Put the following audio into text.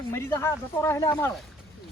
મરી જા, જતો રહે એટલે અમારે.